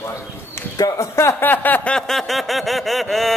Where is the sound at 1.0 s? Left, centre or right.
Left.